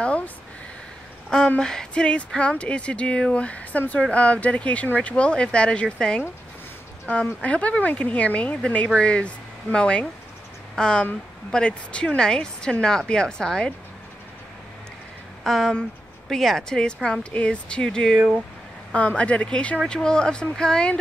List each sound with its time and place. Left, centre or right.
0.0 s a sound: left
1.6 s a woman's voice: centre
7.4 s a woman's voice: left
15.4 s a woman's voice: centre